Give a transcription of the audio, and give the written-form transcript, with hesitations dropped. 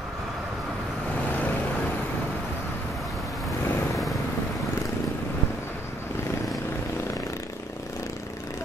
(no speech)